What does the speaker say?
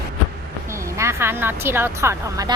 นี่นะคะน็อตที่เราถอดออกมาได้